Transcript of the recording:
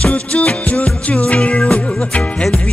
Choo choo choo choo. And we